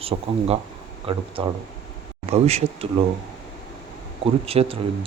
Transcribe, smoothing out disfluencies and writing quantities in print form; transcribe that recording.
సుఖంగా గడుపుతాడు. భవిష్యత్తులో కురుక్షేత్ర యుద్ధం.